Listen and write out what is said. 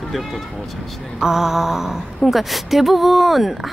그때부터 더 잘 친해졌어요. 아, 그러니까 대부분.